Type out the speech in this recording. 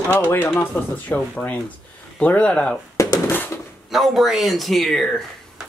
Oh wait, I'm not supposed to show brands. Blur that out. No brands here.